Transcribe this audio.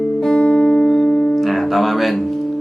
ต่อมาเป็น